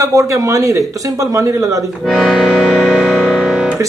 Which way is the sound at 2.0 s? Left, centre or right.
Centre.